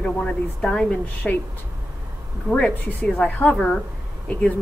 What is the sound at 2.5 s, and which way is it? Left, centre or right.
Speech, left.